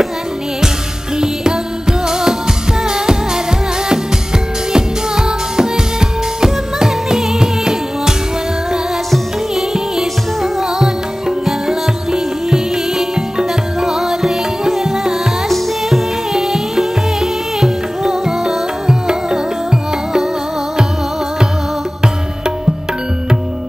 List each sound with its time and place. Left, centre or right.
1.1 s music: centre
4.7 s music: centre
9.6 s music: centre